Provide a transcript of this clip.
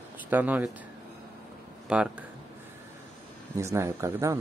Установит парк. Не знаю когда.